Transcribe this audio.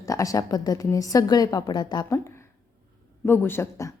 तर अशा पद्धतीने सगळे पापड आता आपण बघू शकता.